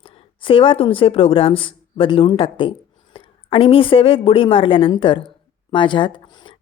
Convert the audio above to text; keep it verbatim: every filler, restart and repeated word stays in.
सेवा तुमचे प्रोग्राम्स बदलून टाकते आणि मी सेवेत बुडी मारल्यानंतर माझ्यात.